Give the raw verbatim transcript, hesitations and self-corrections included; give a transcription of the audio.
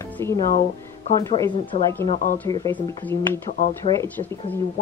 So, you know, contour isn't to like, you know, alter your face and because you need to alter it. It's just because you